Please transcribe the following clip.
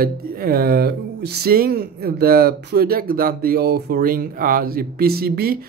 Seeing the product that they are offering as a PCB.